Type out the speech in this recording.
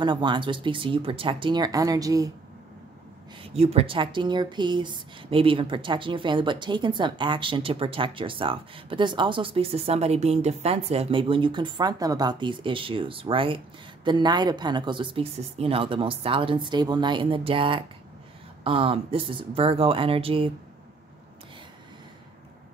Of Wands, which speaks to you protecting your energy, you protecting your peace, maybe even protecting your family, but taking some action to protect yourself. But this also speaks to somebody being defensive, maybe when you confront them about these issues, right? The Knight of Pentacles, which speaks to, you know, the most solid and stable knight in the deck. This is Virgo energy.